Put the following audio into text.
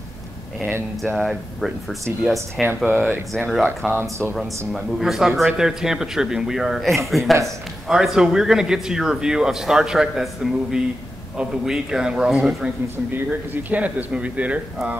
And I've written for CBS Tampa, Examiner.com, still runs some of my movie reviews. We'll stop right there, Tampa Tribune. We are company. Yes. All right, so we're going to get to your review of Star Trek. That's the movie of the week, and we're also drinking some beer here because you can at this movie theater.